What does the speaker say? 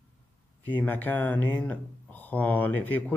Fi məkanin xali, fi.